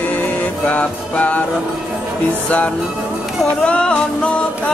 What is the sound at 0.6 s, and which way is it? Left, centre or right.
Music, centre.